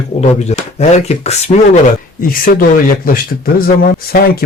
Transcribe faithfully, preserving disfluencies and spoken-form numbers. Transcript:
Olabilir. Eğer ki kısmi olarak x'e doğru yaklaştıkları zaman sanki